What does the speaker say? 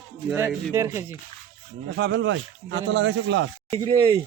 1.5 KG. Pavel ভাই, আতো লাগাইছো glass. রে।